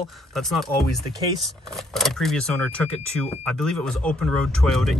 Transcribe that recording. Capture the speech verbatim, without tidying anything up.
That's not always the case, but the previous owner took it to, I believe it was Open Road Toyota.